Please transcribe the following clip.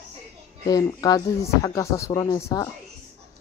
Qaadadiisa xaggaasaa suranaysaa.